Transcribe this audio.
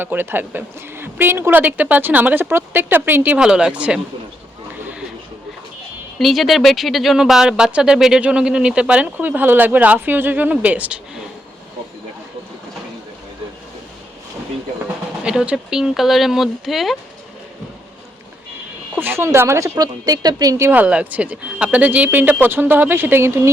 করে থাকবে। প্রিন্টগুলো দেখতে পাচ্ছেন, আমার কাছে প্রত্যেকটা প্রিন্টই ভালো লাগছে। নিজেদের বেডশিটের জন্য বা বাচ্চাদের বেডের জন্য কিন্তু নিতে পারেন, খুবই ভালো লাগবে, রাফ ইউজের জন্য বেস্ট। এটা হচ্ছে পিঙ্ক কালারের মধ্যে, খুব সুন্দর। আমার কাছে প্রত্যেকটা প্রিন্টই ভালো লাগছে। আপনাদের যেই প্রিন্টটা পছন্দ হবে সেটা কিন্তু।